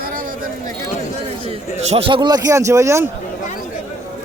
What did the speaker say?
শশাগুলা কি আনছে ভাইজান?